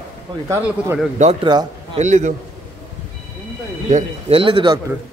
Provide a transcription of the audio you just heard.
ಹೋಗಿ ಕಾರಲ್ಲಿ ಕೂತ್ಕೊಳ್ಳಿ ಹೋಗಿ. ಡಾಕ್ಟ್ರಾ? ಎಲ್ಲಿದು? ಎಲ್ಲಿದು ಡಾಕ್ಟ್ರು?